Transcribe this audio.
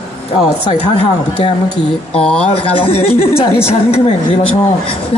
ใส่ท่าทางของพี่แก้มเมื่อกี้ อ๋อ การร้องเพลง จากที่ฉันขึ้นมาอย่างนี้เราชอบ